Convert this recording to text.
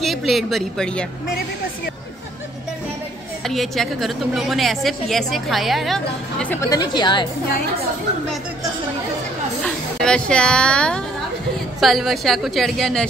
ये प्लेट भरी पड़ी है। मेरे भी बस ये। ये चेक करो, तुम लोगों ने ऐसे ऐसे खाया है ना जैसे पता नहीं क्या है। मैं तो इतना सलीके से खा रही हूँ। पलवशा को चढ़ गया।